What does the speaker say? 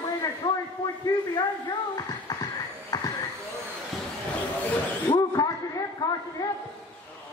Way to Troy 42 behind Joe. Ooh, caution hip, caution hip.